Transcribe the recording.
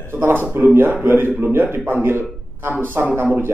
Setelah sebelumnya, 2 hari sebelumnya dipanggil Kamsan Kamurja.